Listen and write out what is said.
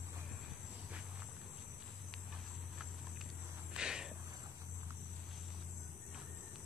(no speech)